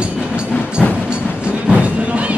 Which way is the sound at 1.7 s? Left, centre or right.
Right.